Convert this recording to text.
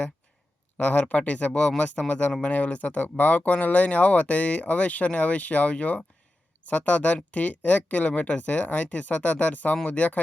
લહરપાટી છે, બહુ મસ્ત મજાનું બનાવેલું છે. તો બાળકોને લઈને આવો તો એ અવશ્ય ને અવશ્ય આવજો. સત્તાધારથી 1 કિલોમીટર છે. અહીંથી સત્તાધાર સામું દેખાય.